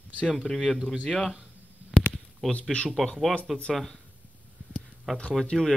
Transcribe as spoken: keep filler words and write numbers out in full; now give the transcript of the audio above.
Всем привет, друзья! Вот спешу похвастаться. Отхватил я.